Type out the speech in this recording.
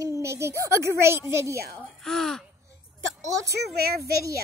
Making a great video. The ultra rare video.